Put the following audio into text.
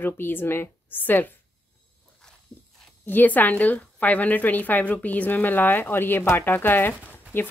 Rupees में सिर्फ। ये सैंडल 525 रुपीज़ में मिला है और ये बाटा का है। ये।